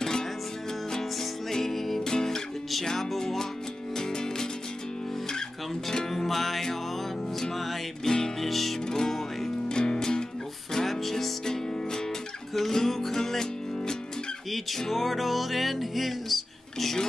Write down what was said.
As I slayed the Jabberwock, come to my arms, my beamish boy. O frabjous day, Callooh Callay, he chortled in his joy.